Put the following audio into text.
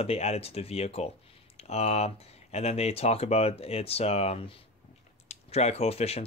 That they added to the vehicle. And then they talk about its drag coefficient.